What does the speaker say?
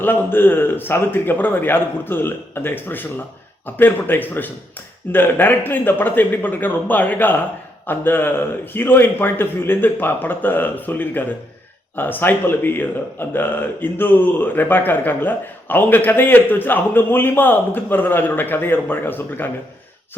அதெல்லாம் வந்து சாவித்திரிக்கு அப்புறம் வேறு யாரும் கொடுத்ததில்லை அந்த எக்ஸ்பிரஷன்லாம். அப்பேற்பட்ட எக்ஸ்பிரஷன். இந்த டைரக்டர் இந்த படத்தை எப்படி பண்ணிருக்காரு, ரொம்ப அழகாக அந்த heroine point of வியூலேருந்து படத்தை சொல்லியிருக்காரு. சாய் பல்லவி, அந்த இந்து ரெபாக்கா இருக்காங்களே, அவங்க கதையை எடுத்து வச்சு அவங்க மூலியமாக முகுந்த் வரதராஜனோட கதையை ரொம்ப அழகாக சொல்லியிருக்காங்க. ஸோ.